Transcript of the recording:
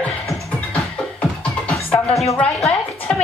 Stand on your right leg, tummy.